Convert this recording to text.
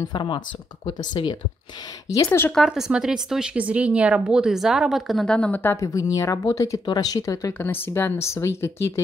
Информацию, какой-то совет. Если же карты смотреть с точки зрения работы и заработка, на данном этапе вы не работаете, то рассчитывать только на себя, на свои какие-то